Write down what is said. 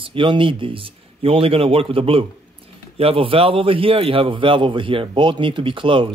You don't need these. You're only going to work with the blue. You have a valve over here, you have a valve over here. Both need to be closed.